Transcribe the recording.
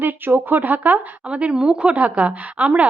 চোখও ঢাকা, আমাদের মুখও ঢাকা। আমরা।